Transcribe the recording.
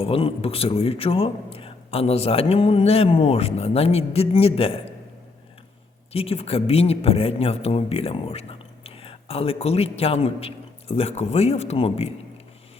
Буксируючого, а на задньому не можна, ніде. Тільки в кабіні переднього автомобіля можна. Але коли тянуть легковий автомобіль,